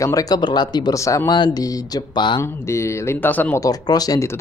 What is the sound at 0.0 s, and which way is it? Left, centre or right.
Speech, left.